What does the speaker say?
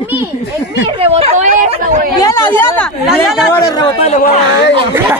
En mí rebotó esa, güey. Bien, la Diana. La Diana. Acaba de rebotar, le voy a dar a ella.